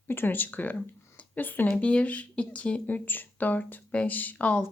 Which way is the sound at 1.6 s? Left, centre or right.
Centre.